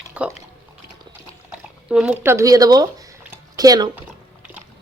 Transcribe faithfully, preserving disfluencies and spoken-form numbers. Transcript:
মুখটা ধুয়ে দেবো, খেয়ে নাও।